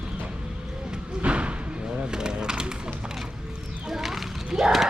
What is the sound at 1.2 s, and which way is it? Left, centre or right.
Thump, right.